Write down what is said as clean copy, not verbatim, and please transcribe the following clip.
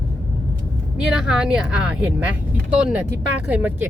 นี่นะคะเนี่ยเห็นไหมอีต้นน่ะที่ป้าเคยมาเก็บ